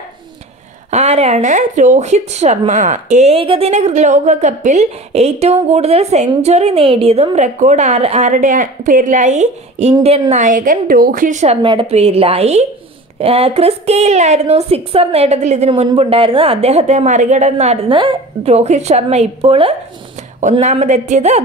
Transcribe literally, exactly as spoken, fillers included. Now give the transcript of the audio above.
ആരാണ്? രോഹിത് ശർമ്മ. ഏകദിന ലോകകപ്പിൽ ഏറ്റവും കൂടുതൽ സെഞ്ചുറി നേടിയതും റെക്കോർഡ് ആരുടെ പേരിലായി? ഇന്ത്യൻ നായകൻ രോഹിത് ശർമ്മയുടെ പേരിലായി. ക്രിസ് ഗെയിലായിരുന്നു സിക്സർ നേട്ടത്തിൽ ഇതിനു മുൻപുണ്ടായിരുന്നത്. അദ്ദേഹത്തെ മറികടന്നായിരുന്നു രോഹിത് ശർമ്മ ഇപ്പോൾ ഒന്നാമതെത്തിയത്.